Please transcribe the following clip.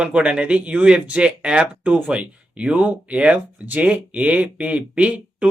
Code అనేది UFJ app 25, UFJAPP.